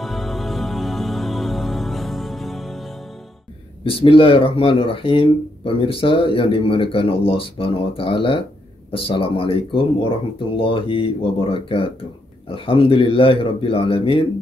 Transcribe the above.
Bismillahirrahmanirrahim. Pemirsa yang dimuliakan Allah Subhanahu wa taala, Assalamualaikum warahmatullahi wabarakatuh. Alhamdulillahirabbil alamin.